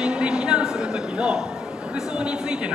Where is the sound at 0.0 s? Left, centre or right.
Centre.